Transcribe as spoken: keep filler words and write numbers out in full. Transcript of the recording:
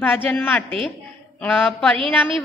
વિભાજન માટે પરિણામી.